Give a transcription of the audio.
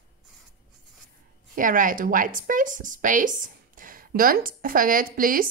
Here write white space, space. Don't forget, please,